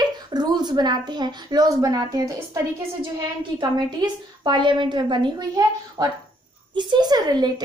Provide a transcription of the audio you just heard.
Rules बनाते हैं, laws बनाते हैं। तो इस तरीके से जो है इनकी कमेटीज पार्लियामेंट में बनी हुई है। और इसी से रिलेटेड।